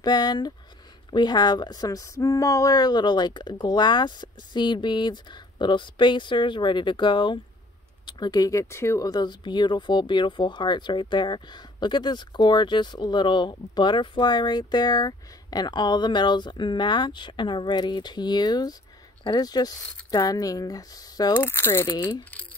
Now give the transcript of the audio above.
Bend. We have some smaller little like glass seed beads, little spacers ready to go. Look, you get two of those beautiful, beautiful hearts right there. Look at this gorgeous little butterfly right there. And all the metals match and are ready to use. That is just stunning. So pretty.